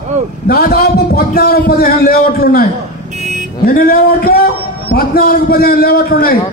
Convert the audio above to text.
దాదాపు 14-15 లేఅవుట్లు ఉన్నాయి. ఎన్ని లేఅవుట్లు? 14-15 లేఅవుట్లు ఉన్నాయి.